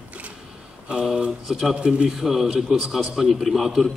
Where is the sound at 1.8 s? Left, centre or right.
Centre.